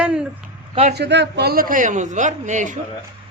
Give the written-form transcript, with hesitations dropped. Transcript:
Karşıda Ballıkaya'mız var meşhur.